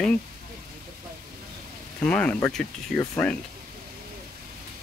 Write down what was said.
Come on, I brought you to your friend.